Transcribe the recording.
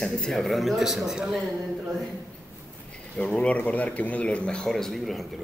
Esencial, realmente esencial. Os vuelvo a recordar que uno de los mejores libros, aunque